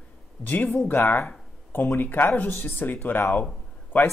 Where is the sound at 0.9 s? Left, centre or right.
Left.